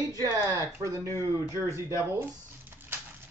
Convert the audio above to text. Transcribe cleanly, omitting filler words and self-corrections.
Zajac for the New Jersey Devils.